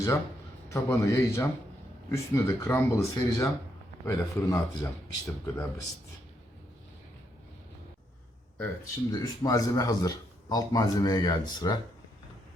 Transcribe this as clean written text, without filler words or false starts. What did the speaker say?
Tabanı yayacağım. Üstüne de crumble'ı sereceğim. Böyle fırına atacağım. İşte bu kadar basit. Evet, şimdi üst malzeme hazır. Alt malzemeye geldi sıra.